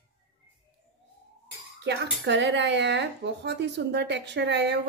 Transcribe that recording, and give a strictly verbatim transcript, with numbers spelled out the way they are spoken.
क्या कलर आया है, बहुत ही सुंदर टेक्सचर आया है।